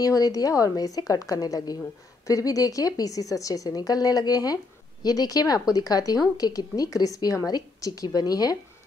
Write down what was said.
होने दिया और मैं इसे कट करने लगी हूँ। फिर भी देखिए पीसीस अच्छे से निकलने लगे हैं। ये देखिए मैं आपको दिखाती हूँ कि कितनी क्रिस्पी हमारी चिक्की बनी है।